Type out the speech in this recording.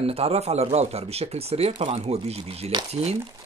نتعرف على الراوتر بشكل سريع. طبعا هو بيجي بجيلاتين.